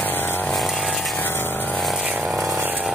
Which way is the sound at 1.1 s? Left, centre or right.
Left.